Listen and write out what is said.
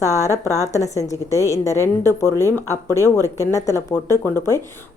பிரார்த்தனை செஞ்சுக்கிட்டு இந்த ரெண்டு பொருளையும் அப்படியே ஒரு கிண்ணத்தில் போட்டு கொண்டு போய்.